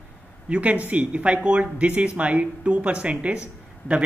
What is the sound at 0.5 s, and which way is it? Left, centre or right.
Speech, right.